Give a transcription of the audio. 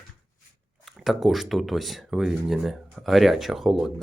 Також тут ось виведена гаряча, холодна.